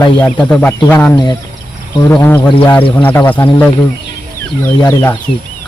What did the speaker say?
আর তো বাট্টি বানান নেট ওরকম করিয়া আর এখন একটা বাঁচা নিলে ইয়ারি লাগছি।